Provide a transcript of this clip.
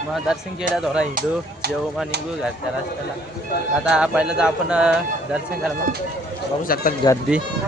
मग दर्शन केलं, थोडा हिंडू, जेवू, मग निघू घरच्या रस्त्याला. आता पहिलं तर आपण दर्शन करायला. बघू शकता गर्दी.